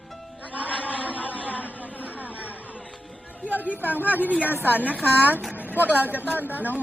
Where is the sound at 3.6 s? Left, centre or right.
Left.